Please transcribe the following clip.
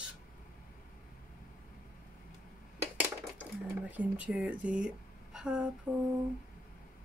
And back into the purple.